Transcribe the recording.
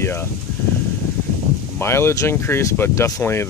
Mileage increase, but definitely